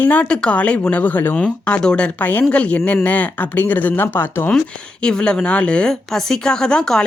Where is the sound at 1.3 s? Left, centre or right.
Centre.